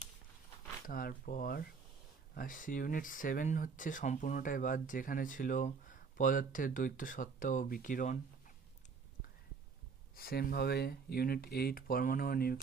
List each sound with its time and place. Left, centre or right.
0.8 s speech: left
10.1 s speech: left